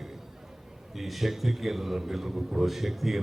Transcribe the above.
ಈ ಶಕ್ತಿ ಕೇಂದ್ರ ನಮಗೆಲ್ಲರಿಗೂ ಕೂಡ ಶಕ್ತಿ.